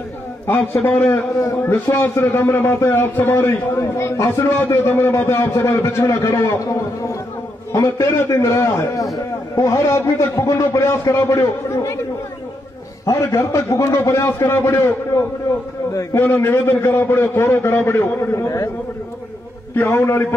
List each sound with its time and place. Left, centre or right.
0.6 s a man's voice: left
0.9 s a man's voice: left
8.3 s a man's voice: left
13.2 s a man's voice: left
15.9 s a man's voice: left
16.3 s a man's voice: left
19.7 s a man's voice: left